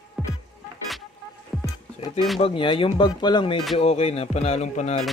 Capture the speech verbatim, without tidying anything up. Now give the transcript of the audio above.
So ito yung bag niya. Yung bag pa lang medyo okay na. Panalong panalo.